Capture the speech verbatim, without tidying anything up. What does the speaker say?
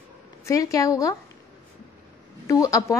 फिर क्या होगा, टू अपॉन।